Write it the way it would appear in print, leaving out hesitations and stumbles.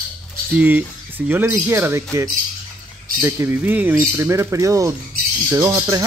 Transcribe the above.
Si yo le dijera de que viví en mi primer periodo de 2 a 3